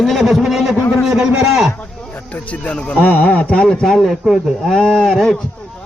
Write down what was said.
పసుపు నీళ్ళు కుంకుమ నీళ్ళు కలిపారా? ఎట్టొచ్చిద్ది అనుకున్నా. చాలు చాలు, ఎక్కువ వద్దు. రైట్.